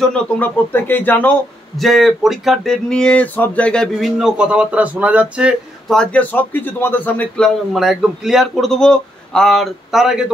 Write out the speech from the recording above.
জন্য তোমরা প্রত্যেকেই জানো যে পরীক্ষার ডেট নিয়ে সব জায়গায় বিভিন্ন কথাবার্তা শোনা যাচ্ছে। তো আজকে সব কিছু তোমাদের সামনে মানে একদম ক্লিয়ার করে দেবো। আর তার আগে।